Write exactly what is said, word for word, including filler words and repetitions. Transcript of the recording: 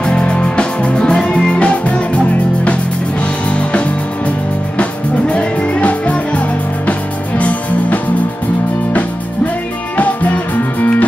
Radio Gaga. Radio Gaga. Radio Gaga.